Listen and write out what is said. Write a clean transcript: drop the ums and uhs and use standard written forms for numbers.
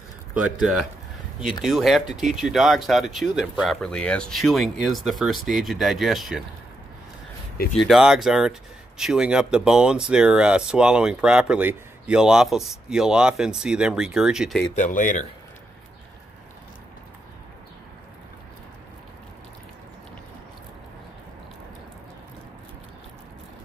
But you do have to teach your dogs how to chew them properly, as chewing is the first stage of digestion. If your dogs aren't chewing up the bones they're swallowing properly, you'll often see them regurgitate them later.